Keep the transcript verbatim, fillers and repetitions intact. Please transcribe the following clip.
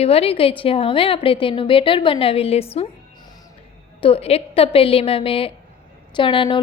વરી ગઈ છે. હવે આપણે તેનું બેટર બનાવી લેશું. તો એક તપેલીમાં મેં ચણાનો